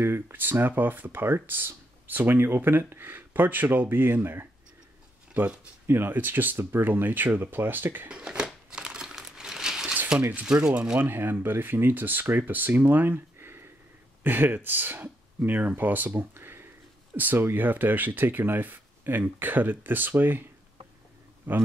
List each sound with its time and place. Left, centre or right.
0.0 s speech: right
4.2 s speech: right
5.4 s speech: right
8.1 s crumpling: centre
10.4 s speech: centre
11.0 s speech: right
21.5 s speech: right